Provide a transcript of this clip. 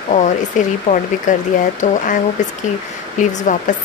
और इसे रीपॉट भी कर दिया है। तो I hope इसकी लीव्स वापस।